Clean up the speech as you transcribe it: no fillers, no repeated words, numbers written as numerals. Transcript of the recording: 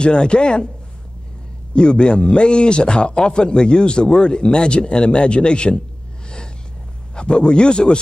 I can. You'll be amazed at how often we use the word imagine and imagination. But we use it with